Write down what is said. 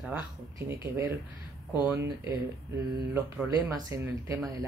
Trabajo, tiene que ver con los problemas en el tema de la